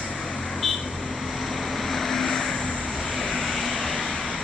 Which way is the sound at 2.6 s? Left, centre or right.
Left.